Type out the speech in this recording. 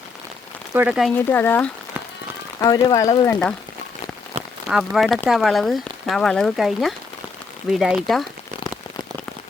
ഇപ്പോൾ ഇവിടെ കഴിഞ്ഞിട്ട് അതാ ആ ഒരു വളവ് കണ്ടോ, അവിടത്തെ ആ വളവ് കഴിഞ്ഞാൽ വീടായിട്ടോ.